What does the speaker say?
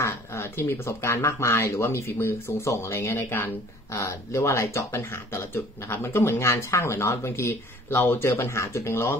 ที่มีประสบการณ์มากมาย หรือว่ามีฝีมือสูงส่งอะไรเงี้ยในการ เรียกว่าอะไรเจาะปัญหาแต่ละจุดนะครับ มันก็เหมือนงานช่างเลยเนาะบางทีเราเจอปัญหาจุดหนึ่งแล้ว